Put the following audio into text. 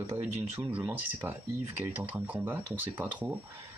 Pas Jinsoul, je me demande si c'est pas Yves qu'elle est en train de combattre, on sait pas trop.